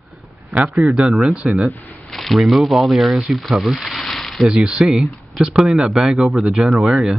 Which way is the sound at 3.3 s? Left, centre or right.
Centre.